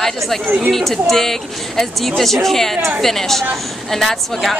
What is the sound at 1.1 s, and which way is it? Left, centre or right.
Speech, centre.